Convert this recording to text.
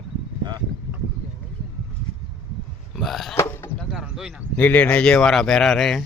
બસ, નીલે ને જે વાળા ભેરા રહે.